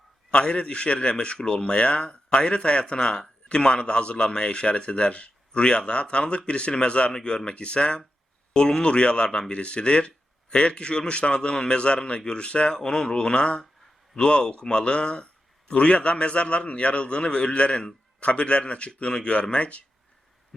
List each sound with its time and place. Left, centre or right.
0.3 s a man's voice: left
7.1 s a man's voice: left
12.7 s a man's voice: left